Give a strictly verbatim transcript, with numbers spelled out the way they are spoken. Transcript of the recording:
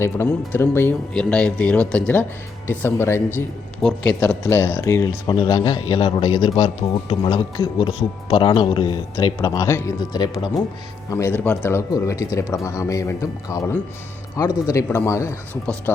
திரைப்படமும் திரும்பியும் இரண்டாயிரத்தி இருபத்தஞ்சில் டிசம்பர் அஞ்சு ஃபோர் கே தரத்தில் ரீ ரிலீஸ் பண்ணுறாங்க. எல்லாரோட எதிர்பார்ப்பு ஊட்டும் அளவுக்கு ஒரு சூப்பரான ஒரு திரைப்படமாக இந்த திரைப்படமும் நம்ம எதிர்பார்த்த அளவுக்கு ஒரு வெற்றி திரைப்படமாக அமைய வேண்டும் காவலன். அடுத்த திரைப்படமாக சூப்பர் ஸ்டார்.